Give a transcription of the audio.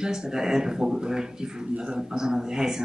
Lesz, tehát ebbe fog kifutni azon a helyszínen.